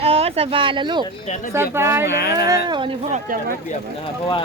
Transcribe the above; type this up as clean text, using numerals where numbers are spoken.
เออสบายแล้วลูก สบายแล้วอันนี้พ่อจะไว้ ระเบียบนะครับเพราะว่า